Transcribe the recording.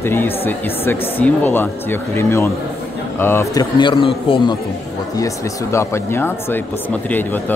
Актрисы и секс-символа тех времен в трехмерную комнату. Вот если сюда подняться и посмотреть в это